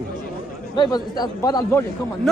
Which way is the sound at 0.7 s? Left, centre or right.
Centre.